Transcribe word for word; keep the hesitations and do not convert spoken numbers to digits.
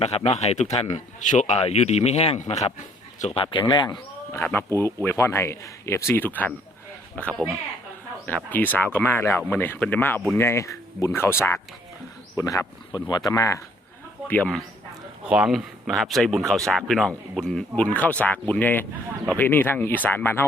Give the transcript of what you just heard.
นะครับเนาะให้ทุกท่านโชคเอ่ออยู่ดีไม่แห้งนะครับ สุขภาพแข็งแรงนะครับเนาะปูอวยพรให้ FC ทุกท่าน นะครับผม นะครับพี่สาวก็มาแล้วมื้อนี้เพิ่นจะมาเอาบุญใหญ่บุญเขาสาก บุญนะครับเพิ่นหัวตะมา เตรียม ของนะครับใส่บุญข้าวสากพี่น้องบุญบุญข้าวสากบุญใหญ่ประเพณีทั้งอีสานบ้านเฮา